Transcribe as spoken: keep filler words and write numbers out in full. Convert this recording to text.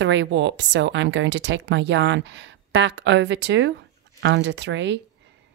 Three warps. So I'm going to take my yarn back over two, under three,